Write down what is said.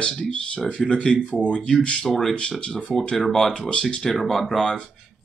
So if you're looking for huge storage, such as a 4 terabyte or a 6 terabyte drive,